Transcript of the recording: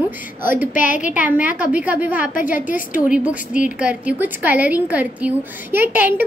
दोपहर के टाइम में कभी कभी वहाँ पर जाती हूँ, story books read करती हूँ, कुछ कलरिंग करती हूँ या टेंट।